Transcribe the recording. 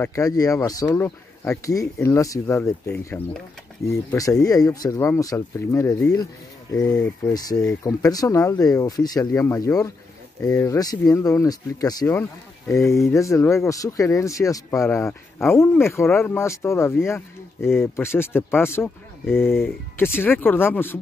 La calle Abasolo, aquí en la ciudad de Pénjamo. Y pues ahí observamos al primer edil, con personal de Oficialía Mayor, recibiendo una explicación y desde luego sugerencias para aún mejorar más todavía pues este paso, que si recordamos un